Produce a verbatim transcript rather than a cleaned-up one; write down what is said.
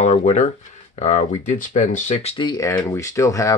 winner. Uh, we did spend sixty, and we still have